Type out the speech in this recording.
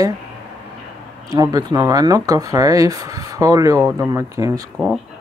Обикновено кафе и фолио домакинско.